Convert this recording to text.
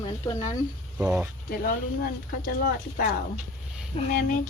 เหมือนตัวนั้น อ๋อ แต่รอลุ้นว่าเขาจะรอดหรือเปล่าเพราะแม่ไม่